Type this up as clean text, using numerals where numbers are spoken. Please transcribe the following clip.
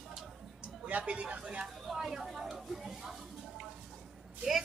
Kuya, pili ka kuya. Yes.